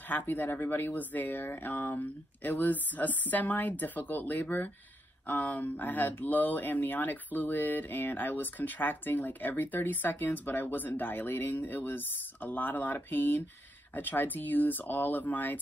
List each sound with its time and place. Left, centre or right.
0.1 s speech: left